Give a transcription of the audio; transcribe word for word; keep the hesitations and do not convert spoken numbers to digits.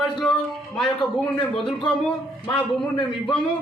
మా యొక్క భూములు మేము వదులుకోము, మా భూములు మేము ఇవ్వము.